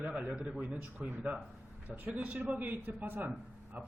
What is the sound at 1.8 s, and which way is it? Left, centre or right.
Speech, right.